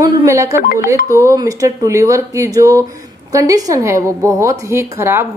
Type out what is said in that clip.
कुल मिलाकर बोले तो मिस्टर टुलिवर की जो कंडीशन है वो बहुत ही खराब।